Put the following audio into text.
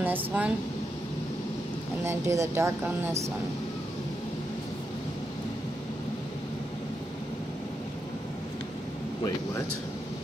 This one, and then do the dark on this one. Wait, what?